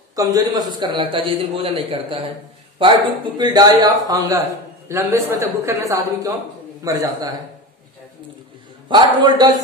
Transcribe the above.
कमजोरी महसूस करने लगता है जिस दिन भोजन नहीं करता है। Why do people die of hunger? लंबे समय तक भूखे रहने से आदमी क्यों मर जाता है? What role does